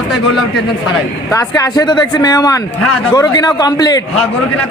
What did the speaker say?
গরু টেনশন ছাড়াই। তো আজকে আসে তো দেখছি মেহমান। হ্যাঁ, দাদা। গরু কিনাও কমপ্লিট। হ্যাঁ, গরু কিনা।